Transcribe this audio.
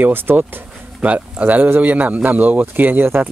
Kiosztott, mert az előző ugye nem lógott ki ennyire, tehát.